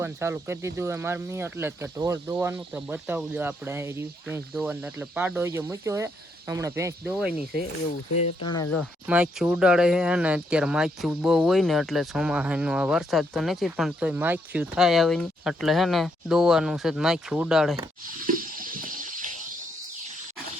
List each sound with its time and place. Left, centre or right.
0.0 s speech: centre
8.2 s speech: centre
8.7 s speech: centre
18.3 s a sound: right